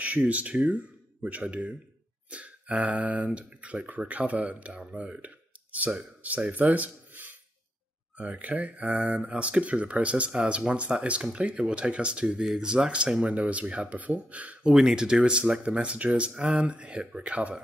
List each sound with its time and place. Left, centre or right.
0.0 s speech: right
14.6 s speech: centre